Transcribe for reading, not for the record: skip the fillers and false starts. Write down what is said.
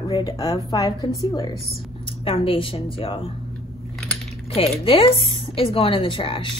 Rid of 5 concealers. Foundations, y'all. Okay, this is going in the trash.